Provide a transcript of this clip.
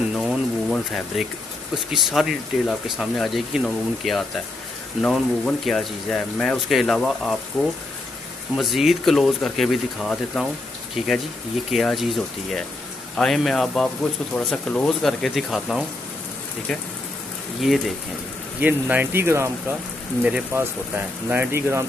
Non woven fabric, उसकी सारी detail आपके सामने आ जाएगी कि नॉन वोवन क्या आता है, नॉन वोवन क्या चीज़ है। मैं उसके अलावा आपको मज़ीद क्लोज़ करके भी दिखा देता हूँ, ठीक है जी, ये क्या चीज़ होती है। आए मैं अब आपको इसको थोड़ा सा क्लोज़ करके दिखाता हूँ, ठीक है। ये देखें, ये 90 ग्राम का मेरे पास होता है, 90 ग्राम।